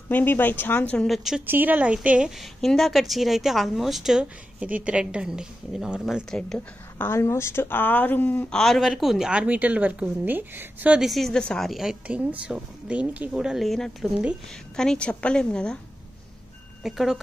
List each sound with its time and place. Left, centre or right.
0.1 s a woman's voice: left
1.0 s a woman's voice: centre
1.4 s a woman's voice: right; by 6.2 s centre
7.0 s a woman's voice: left
8.5 s a woman's voice: centre
9.3 s speech: centre
11.0 s a woman's voice: centre
11.7 s speech: centre
13.3 s a woman's voice: centre
16.8 s a woman's voice: centre